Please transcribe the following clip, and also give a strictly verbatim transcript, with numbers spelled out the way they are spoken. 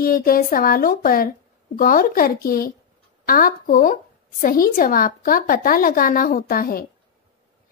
दिए गए सवालों पर गौर करके आपको सही जवाब का पता लगाना होता है।